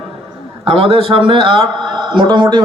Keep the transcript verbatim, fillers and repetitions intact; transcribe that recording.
আমাদের সামনে আর মোটামুটি।